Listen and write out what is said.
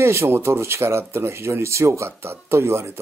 ケーションを取る力っていうのは非常に強かったと言われて。